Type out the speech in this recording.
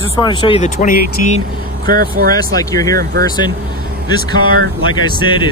Just want to show you the 2018 Carrera 4S like you're here in person. This car, like I said,